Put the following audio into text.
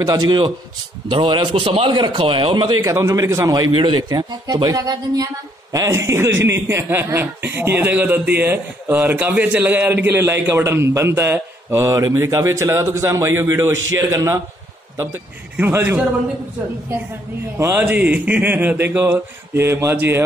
पिताजी को जो धरोहर है उसको संभाल के रखा हुआ है। और मैं तो ये कहता हूँ जो मेरे किसान भाई वीडियो देखते हैं तो भाई दुनिया में है कुछ नहीं, ये देखो दद्दी है और काफी अच्छा लगा यार, इनके लिए लाइक का बटन बनता है और मुझे काफी अच्छा लगा। तो किसान भाइयों वीडियो को शेयर करना। तब तक माँ जी, हाँ जी देखो ये माँ जी है।